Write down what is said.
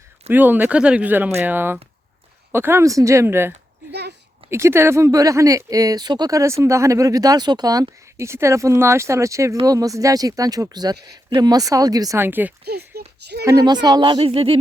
Bu yol ne kadar güzel ama ya. Bakar mısın Cemre? Güzel. İki tarafın böyle hani sokak arasında hani böyle bir dar sokağın iki tarafının ağaçlarla çevrili olması gerçekten çok güzel. Böyle masal gibi sanki. Keşke şöyle Hani masallarda izlediğim.